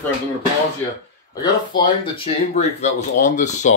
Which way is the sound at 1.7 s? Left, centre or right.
Centre.